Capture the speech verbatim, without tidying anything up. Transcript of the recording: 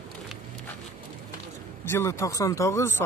Жылы токсон тогуз.